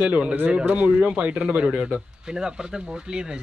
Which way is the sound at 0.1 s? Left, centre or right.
Right.